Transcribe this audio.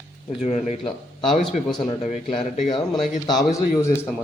ఇది చూడండి, ఇట్లా తావీస్ పేపర్స్ అన్నట్టు అవి క్లారిటీగా మనకి తావీస్లో యూజ్ చేస్తాం.